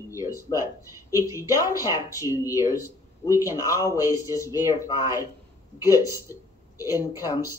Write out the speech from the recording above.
Years. But if you don't have 2 years, we can always just verify good income.